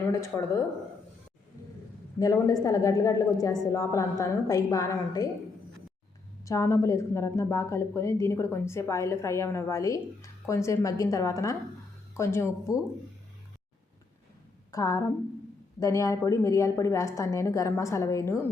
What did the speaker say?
ఉండకూడదు. నిలవ ఉండేస్తే అలా గడ్డలు గడ్డలుగా వచ్చేస్తాయి లోపల అంతాను, పైకి బాగానే ఉంటాయి. చామదుంపలు వేసుకున్న తర్వాత బాగా కలుపుకొని దీన్ని కూడా కొంచెంసేపు ఆయిల్లో ఫ్రై అవనివ్వాలి. కొంచెంసేపు మగ్గిన తర్వాత కొంచెం ఉప్పు, కారం, ధనియాల పొడి, మిరియాల పొడి వేస్తాను నేను. గరం మసాలా వేయను.